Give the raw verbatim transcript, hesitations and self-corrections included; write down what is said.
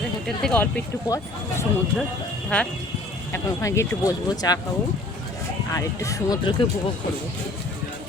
Hotel থেকে অল্প একটু পথ সমুদ্র ধার। এখন ওখানে গিয়ে একটু বসবো, চা খাবো আর একটু সমুদ্রকে উপভোগ করবো।